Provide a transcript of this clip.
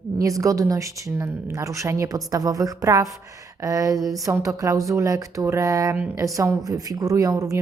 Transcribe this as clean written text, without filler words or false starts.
Niezgodność, naruszenie podstawowych praw. Są to klauzule, które figurują również.